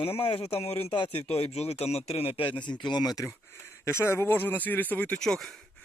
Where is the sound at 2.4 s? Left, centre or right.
Left.